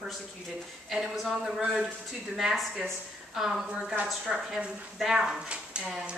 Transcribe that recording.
Persecuted. And it was on the road to Damascus where God struck him down. And